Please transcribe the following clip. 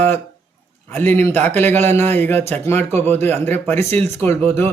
ಅಲ್ಲಿ ನಿಮ್ಮ ದಾಖಲೆಗಳನ್ನು ಈಗ ಚೆಕ್ ಮಾಡ್ಕೋಬೋದು, ಅಂದರೆ ಪರಿಶೀಲಿಸ್ಕೊಳ್ಬೋದು.